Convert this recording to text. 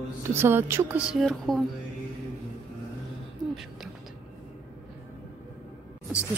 Тут салат чука сверху. Ну, в общем, так вот.